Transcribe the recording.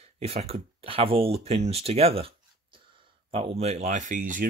If I could have all the pins together, that will make life easier.